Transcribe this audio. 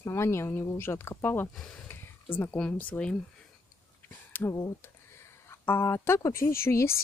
Основание у него уже откопала знакомым своим. Вот. А так вообще еще есть.